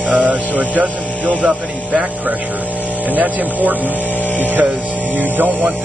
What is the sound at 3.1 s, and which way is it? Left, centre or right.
Music, right.